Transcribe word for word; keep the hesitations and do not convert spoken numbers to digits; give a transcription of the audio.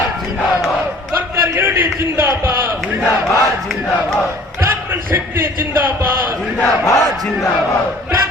Worker unity జిందాబాద్. జిందాబాద్, జిందాబాద్. Trackmen శక్తి జిందాబాద్. జిందాబాద్, జిందాబాద్.